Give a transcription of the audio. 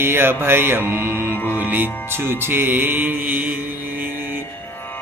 అభయంబులిచ్చు చేయి.